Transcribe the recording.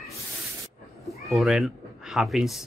4 and half inch.